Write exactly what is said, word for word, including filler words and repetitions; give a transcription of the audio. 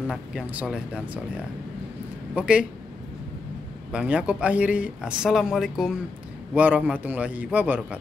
Anak yang soleh dan soleha. Oke, Bang Yakub akhiri. Assalamualaikum warahmatullahi wabarakatuh.